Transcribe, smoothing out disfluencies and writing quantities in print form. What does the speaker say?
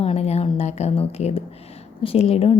ഞാൻ ഉണ്ടാക്കാൻ നോക്കിയത്. പക്ഷേ ലഡു.